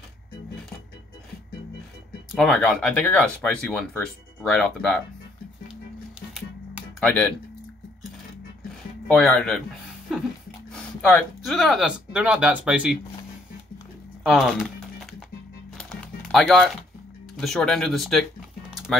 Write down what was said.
Oh my god, I think I got a spicy one first right off the bat. I did. Oh yeah, I did. All right, so they're not that spicy. I got the short end of the stick. My